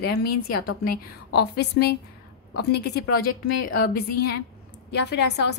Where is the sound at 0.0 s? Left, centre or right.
Left.